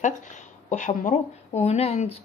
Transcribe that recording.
وحمروه. وهنا.